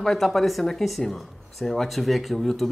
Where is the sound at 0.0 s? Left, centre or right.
Centre.